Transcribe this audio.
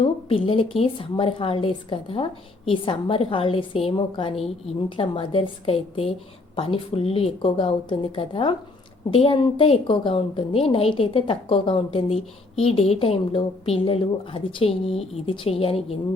పిల్లలకి summer holidays కదా. ఈ సమ్మర్ హాలిడేస్ ఏమో కానీ ఇంట్లో మదర్స్కి అయితే పని ఫుల్ ఎక్కువగా అవుతుంది కదా. డే అంతా ఎక్కువగా ఉంటుంది, నైట్ అయితే తక్కువగా ఉంటుంది. ఈ డే టైంలో పిల్లలు అది చెయ్యి ఇది చెయ్యి అని.